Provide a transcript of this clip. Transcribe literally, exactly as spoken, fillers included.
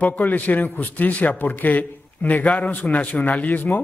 Poco le hicieron justicia porque negaron su nacionalismo.